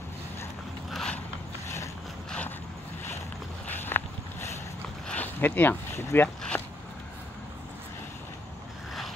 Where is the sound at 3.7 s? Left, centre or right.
Left.